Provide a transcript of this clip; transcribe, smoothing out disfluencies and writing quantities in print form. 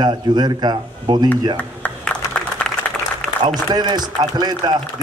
Yuderka Bonilla. A ustedes, atletas de